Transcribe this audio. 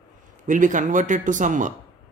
will be converted to some